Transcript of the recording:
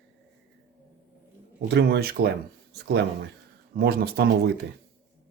Утримувач клем з клемами можна встановити.